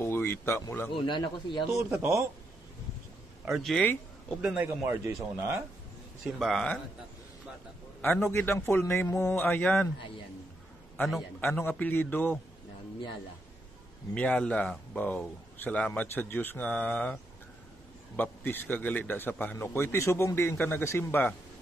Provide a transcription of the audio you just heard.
Kita mo lang. Una na ko siya. Tuod ka to? RJ? Updanay ka mo RJ sa una? Simbahan? Ano gid ang full name mo, Ayan? Ayan. Anong apelyido? Na Miala. Miala, baw. Salamat sa Dios nga Baptist ka gali da sa Pahanocoy. Ti subong diin ka nagasimba?